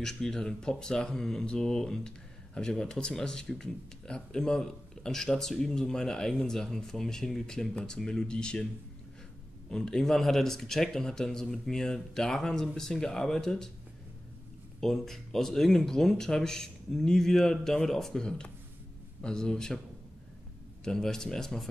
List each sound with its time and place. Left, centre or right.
0.0 s speech: centre
9.7 s speech: centre
14.8 s speech: centre
20.8 s speech: centre